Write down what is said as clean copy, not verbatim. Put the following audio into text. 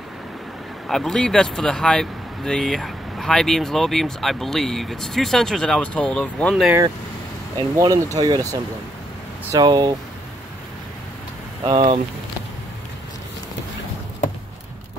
I believe that's for the high beams, low beams, I believe. It's two sensors that I was told of, one there and one in the Toyota emblem. So,